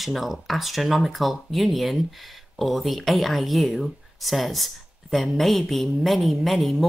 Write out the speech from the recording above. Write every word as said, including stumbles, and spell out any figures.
Astronomical Union, or the A I U, says there may be many, many more.